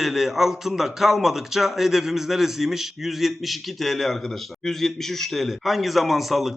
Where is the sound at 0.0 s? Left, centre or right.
Centre.